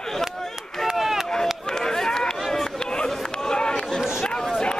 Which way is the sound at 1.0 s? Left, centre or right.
Centre.